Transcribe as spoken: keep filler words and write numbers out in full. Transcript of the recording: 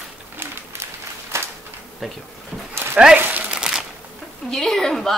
Thank you. Hey! You didn't even buy.